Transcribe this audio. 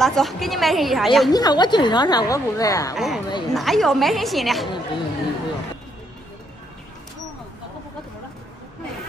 走，给你买身衣裳去。哎呦，你看我经常穿，我不买，我不买衣裳。哪有买身新的？不用不用不用。